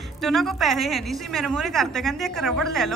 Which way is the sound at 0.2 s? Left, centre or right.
Centre.